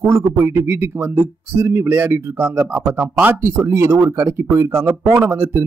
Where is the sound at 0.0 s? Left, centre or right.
Right.